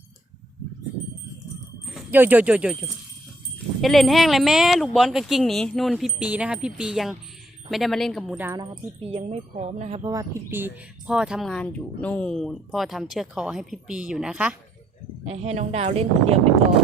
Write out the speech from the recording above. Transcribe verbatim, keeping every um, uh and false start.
โยโยโยโยโย จะเล่นแห้งเลยแม่ลูกบอลก็กิ้งหนีนู่นพี่ปีนะคะ พี่ปียัง ไม่ได้มาเล่นกับหมูดาวนะคะ พี่ปียังไม่พร้อมนะคะ เพราะว่าพี่ปีพ่อทำงานอยู่นู่นพ่อทำเชือกคอให้พี่ปีอยู่นะคะ ให้น้องดาวเล่นคนเดียวไปก่อน